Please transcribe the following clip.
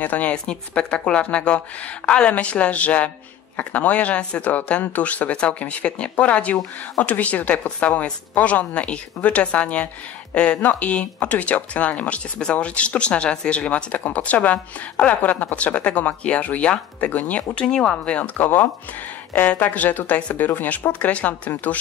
To nie jest nic spektakularnego, ale myślę, że jak na moje rzęsy, to ten tusz sobie całkiem świetnie poradził. Oczywiście tutaj podstawą jest porządne ich wyczesanie. No i oczywiście opcjonalnie możecie sobie założyć sztuczne rzęsy, jeżeli macie taką potrzebę, ale akurat na potrzebę tego makijażu ja tego nie uczyniłam wyjątkowo. Także tutaj sobie również podkreślam tym tuszem.